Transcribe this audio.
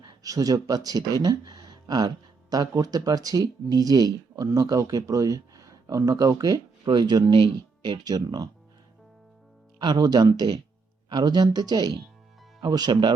সুযোগ পাচ্ছি, তাই না? আর তা করতে পারছি নিজেই, অন্য কাউকে প্রয়োজন নেই এর জন্য। আরও জানতে চাই? অবশ্যই আমরা।